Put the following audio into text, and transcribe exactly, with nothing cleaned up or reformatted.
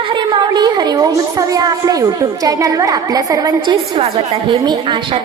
हरी माऊली हरिओम उत्सव या आपल्या यूट्यूब चॅनलवर आपल्या सर्वांचे स्वागत आहे. मी आशा.